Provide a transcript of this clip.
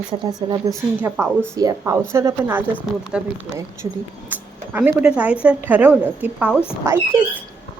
चला चला, बसून घ्या. पाऊस या पावसाला पण आजच मुहूर्त भेटला ॲक्च्युली. आम्ही कुठे जायचं ठरवलं की पाऊस पाहिजेच.